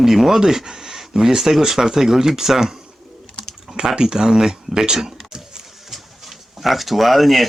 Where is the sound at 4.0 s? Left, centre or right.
Right.